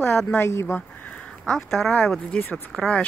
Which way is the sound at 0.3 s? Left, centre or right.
Left.